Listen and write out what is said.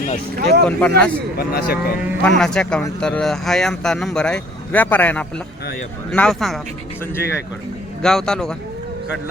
49. 50 51. 50 51. तर हा यांचा नंबर आहे. व्यापार आहे ना आपला? नाव सांगा. संजय गायकवाड. गाव, तालुका? कडला.